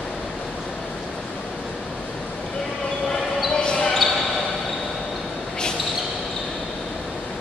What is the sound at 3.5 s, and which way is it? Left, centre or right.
Basketball bounce, left.